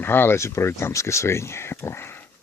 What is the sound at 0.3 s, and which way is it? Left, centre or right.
Speech, left.